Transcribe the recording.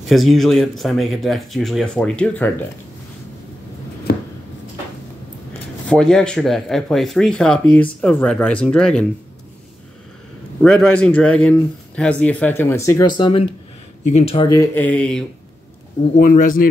Because usually if I make a deck, it's usually a 42 card deck. For the extra deck, I play 3 copies of Red Rising Dragon. Red Rising Dragon has the effect that when it's synchro summoned, you can target a one Resonator.